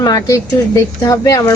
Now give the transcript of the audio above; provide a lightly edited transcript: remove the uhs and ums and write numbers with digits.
মাকে একটু দেখতে হবে। আমার।